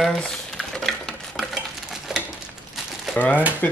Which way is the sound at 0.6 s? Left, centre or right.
Centre.